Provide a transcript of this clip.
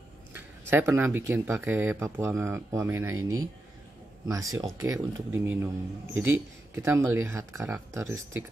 Saya pernah bikin pakai Papua Wamena ini, masih oke untuk diminum. Jadi kita melihat karakteristik.